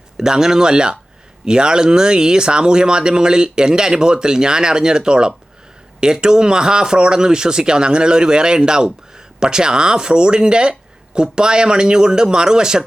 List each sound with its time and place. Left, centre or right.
0.2 s speech: centre